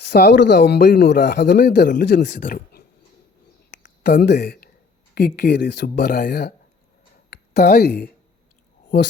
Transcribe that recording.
1915ರಲ್ಲಿ ಜನಿಸಿದರು. ತಂದೆ ಕಿಕ್ಕೇರಿ ಸುಬ್ಬರಾಯ, ತಾಯಿ.